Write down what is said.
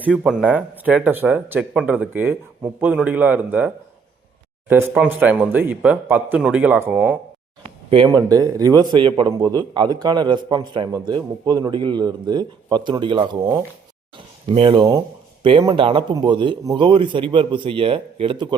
Receive பண்ண ஸ்டேட்டஸை check பண்ணுறதுக்கு 30 நொடிகளாக இருந்த ரெஸ்பான்ஸ் டைம் வந்து இப்போ 10 நொடிகளாகவும், பேமெண்ட்டு ரிவர்ஸ் செய்யப்படும் போது அதுக்கான ரெஸ்பான்ஸ் டைம் வந்து 30 நொடிகளிலிருந்து 10 நொடிகளாகவும், மேலும் பேமெண்ட் அனுப்பும்போது முகவரி சரிபார்ப்பு செய்ய எடுத்துக்கொள்ள.